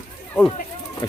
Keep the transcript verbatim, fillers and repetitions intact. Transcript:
어휴.